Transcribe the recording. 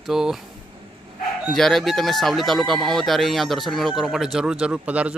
તો જ્યારે બી તમે સાવલી તાલુકામાં આવો ત્યારે અહીંયા દર્શન મેળો કરવા માટે જરૂર જરૂર પધારજો.